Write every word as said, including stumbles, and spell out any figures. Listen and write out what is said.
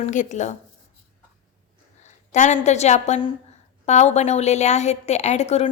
घेतलं. त्यानंतर जे आपण पाव बनवलेले आहेत ते ॲड करून.